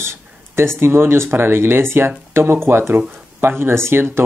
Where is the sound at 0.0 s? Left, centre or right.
Right.